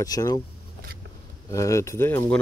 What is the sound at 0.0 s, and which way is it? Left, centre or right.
Speech, centre.